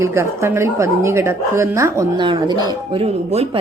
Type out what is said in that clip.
ഗർത്തങ്ങളിൽ പതിഞ്ഞു കിടക്കുന്ന ഒന്നാണ്. അതിനെ ഒരു.